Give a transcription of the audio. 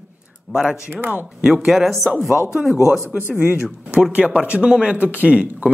Baratinho não. E eu quero é salvar o teu negócio com esse vídeo. Porque a partir do momento que